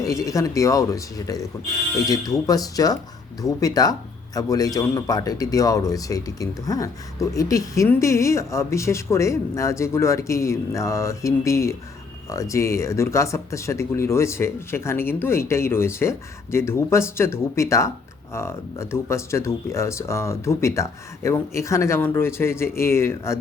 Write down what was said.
এই যে এখানে দেওয়াও রয়েছে, সেটাই দেখুন, এই যে ধূপশ্চ ধূপিতা বলে এই যে অন্য পার্ট এটি দেওয়াও রয়েছে এটি কিন্তু, হ্যাঁ। তো এটি হিন্দি বিশেষ করে যেগুলো আর কি হিন্দি যে দুর্গা সপ্তশতীগুলি রয়েছে সেখানে কিন্তু এইটাই রয়েছে যে ধূপশ্চ ধূপিতা, ধূপশ্চ ধূপিতা। এবং এখানে যেমন রয়েছে যে এ।